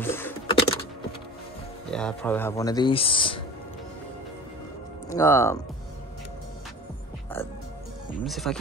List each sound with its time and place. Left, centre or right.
0.0 s computer keyboard: centre
1.9 s speech: centre
5.1 s speech: centre
7.3 s music: centre
8.2 s speech: centre